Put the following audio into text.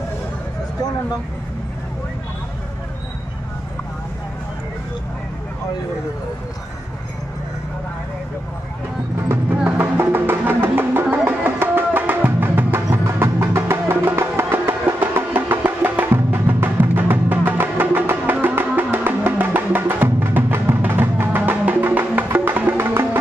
Stone ഉണ്ടോ?